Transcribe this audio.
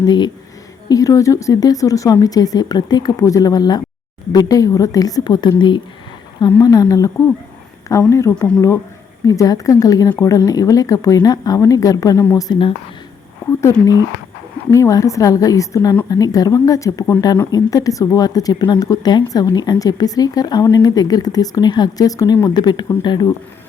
ఈరోజు సిద్ధేశ్వర స్వామి చేసే ప్రత్యేక పూజల వల్ల బిడ్డ ఎవరో తెలిసిపోతుంది. అమ్మ నాన్నలకు అవని రూపంలో మీ జాతకం కలిగిన కోడల్ని ఇవ్వలేకపోయినా అవని గర్భాన మోసిన కూతుర్ని మీ వారసురాలుగా ఇస్తున్నాను అని గర్వంగా చెప్పుకుంటాను. ఇంతటి శుభవార్త చెప్పినందుకు thanks అవని అని చెప్పి శ్రీకర్ అవనిని దగ్గరికి తీసుకుని హగ్ చేసుకుని ముద్దు పెట్టుకుంటాడు.